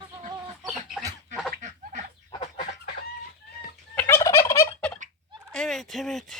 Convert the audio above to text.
Evet.